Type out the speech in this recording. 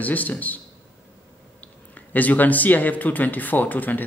Resistance. As you can see, I have 224, 223.